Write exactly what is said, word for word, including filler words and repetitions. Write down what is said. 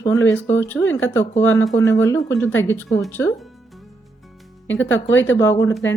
స్పూన్లు వేసుకోవచ్చు. ఇంకా తక్కువ అనుకునే వాళ్ళు కొంచెం తగ్గించుకోవచ్చు. ఇంకా తక్కువ అయితే బాగుంటుంది.